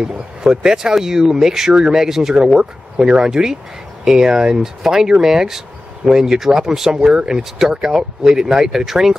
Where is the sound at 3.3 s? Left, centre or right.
Centre.